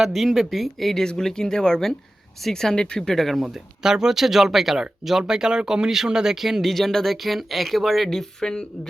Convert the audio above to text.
দিনব্যাপী এই ড্রেসগুলি কিনতে পারবেন 650 টাকার মধ্যে। তারপর হচ্ছে জলপাই কালার। জলপাই কালার কম্বিনেশনটা দেখেন, ডিজাইনটা দেখেন, একেবারে ডিফারেন্ট।